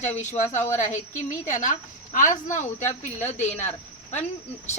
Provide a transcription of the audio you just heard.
विश्वासावर आहेत की मी त्यांना आज ना उद्या पिल्लं देणार, पण.